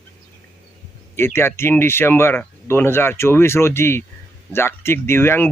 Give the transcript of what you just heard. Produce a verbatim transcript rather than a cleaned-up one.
येत्या तीन डिसेंबर दोन हजार चोवीस रोजी जागतिक दिव्यांग.